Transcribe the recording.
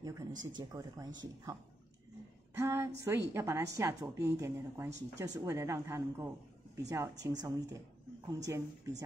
有可能是结构的关系。好，它所以要把它下左边一点点的关系，就是为了让它能够比较轻松一点，空间比较。